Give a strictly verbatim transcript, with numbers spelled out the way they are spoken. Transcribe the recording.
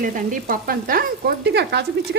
లేదండి, పప్పు అంతా కొద్దిగా కచపిచ్చిగా.